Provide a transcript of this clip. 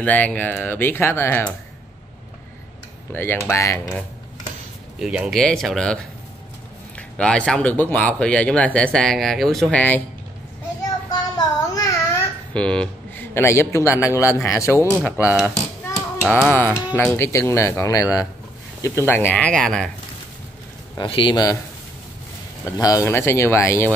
Đang biết hết rồi ha. Để dằn bàn, kêu dằn ghế sao được. Rồi xong được bước 1 thì giờ chúng ta sẽ sang cái bước số 2. Ừ. Cái này giúp chúng ta nâng lên hạ xuống hoặc là đó, nâng cái chân nè, còn này là giúp chúng ta ngã ra nè. Khi mà bình thường nó sẽ như vậy nhưng mà.